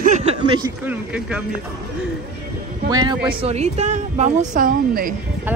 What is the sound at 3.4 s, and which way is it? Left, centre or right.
A woman's voice, right.